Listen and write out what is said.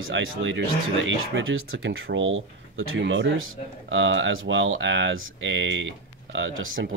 Isolators to the H-bridges to control the two motors, as well as a just simple